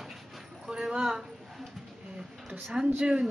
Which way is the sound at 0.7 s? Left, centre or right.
Centre.